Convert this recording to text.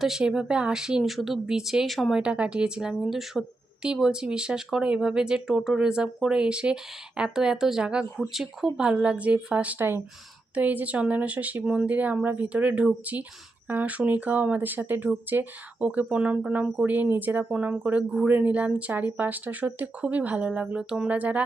তো সেভাবে আসিনি, শুধু বিচেই সময়টা কাটিয়েছিলাম। কিন্তু সত্যি বলছি, বিশ্বাস করো, এভাবে যে টোটো রিজার্ভ করে এসে এত এত জায়গা ঘুরছি, খুব ভালো লাগছে এই ফার্স্ট টাইম। তো এই যে চন্দনেশ্বর শিব মন্দিরে আমরা ভিতরে ঢুকছি, সুনিকাও আমাদের সাথে ঢুকছে, ওকে প্রণাম টনাম করিয়ে নিজেরা প্রণাম করে ঘুরে নিলাম চারিপাশটা। সত্যি খুবই ভালো লাগলো। তোমরা যারা